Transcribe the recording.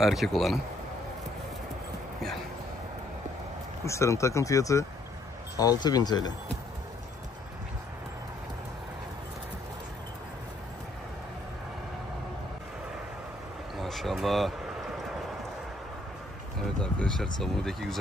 Erkek olanı. Gel. Kuşların takım fiyatı 6000 TL. Maşallah. Evet arkadaşlar, Sabuni'deki güzel.